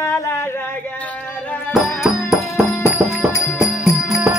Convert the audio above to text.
அழகர.